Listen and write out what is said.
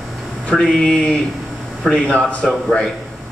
Pretty not so great.